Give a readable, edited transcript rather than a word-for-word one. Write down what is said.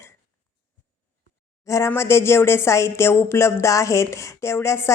घरामध्ये जेवढे साहित्य उपलब्ध आहेत तेवढ्याच.